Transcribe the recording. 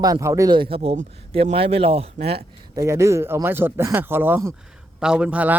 บ้านเผาได้เลยครับผมเตรียมไม้ไว้รอนะฮะแต่อย่าดื้อเอาไม้สดนะ ขอร้องเตาเป็นภาระ